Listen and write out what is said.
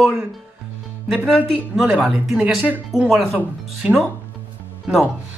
Gol de penalti no le vale, tiene que ser un golazo, si no, no.